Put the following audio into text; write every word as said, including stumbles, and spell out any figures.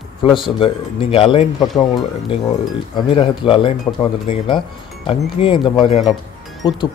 Plus அந்த நீங்கள் align பக்கம், நீங்கள் அமீரகத்தில் அலைன் பக்கம் வந்திருந்தீங்கன்னா அங்கேயும் இந்த மாதிரியான பூத்து.